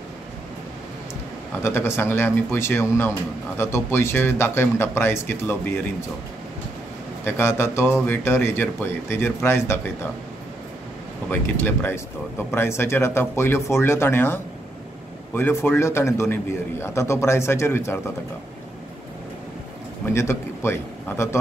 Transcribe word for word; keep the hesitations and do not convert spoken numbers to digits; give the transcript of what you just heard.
आतां ताका सांगलें आमी पयशे येवंक ना म्हणून. आतां तो पयशे दाखय म्हणटा प्रायस कितलो बियरींचो ताका. आतां तो वेटर हेजेर पळय तेजेर प्रायस दाखयता, पळय कितले प्रायस तो. तो प्रायसाचेर आतां पयल्यो फोडल्यो ताणें, आं पयल्यो फोडल्यो ताणें दोनूय बियरी. आतां तो प्रायसाचेर विचारता ताका, म्हणजे तो पळय आतां तो.